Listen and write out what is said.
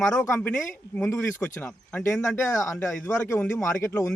మరో కంపెనీ ముందుకు తీసుకొచ్చిన. అంటే ఏంటంటే, అంటే ఇదివరకే ఉంది, మార్కెట్లో ఉంది.